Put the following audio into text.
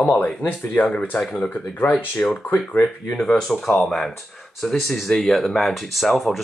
I'm Ollie. In this video I'm going to be taking a look at the Greatshield Quick Grip Universal Car Mount. So this is the mount itself. I'll just